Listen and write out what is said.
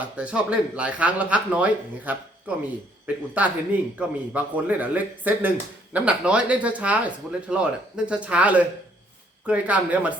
แต่ชอบเล่นหลายครั้งแล้วพักน้อยอย่างนี้ครับก็มีเป็น ultra training ก็มีบางคนเล่นอ่ะเล่นเซตหนึ่งน้ำหนักน้อยเล่นช้าๆสมมติlateral เนี่ยเล่นช้าๆเลย เพื่อให้กล้ามเนื้อมัน